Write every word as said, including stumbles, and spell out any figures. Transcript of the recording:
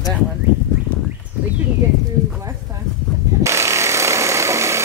That one. They couldn't get through last time.